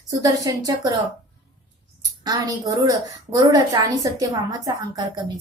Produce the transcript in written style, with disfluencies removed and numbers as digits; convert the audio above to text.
सुदर्शन चक्र आणि गरुडाचा आणि सत्यभामाचा अहंकार कमी.